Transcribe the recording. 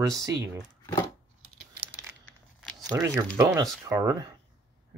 Receive. So there's your bonus card.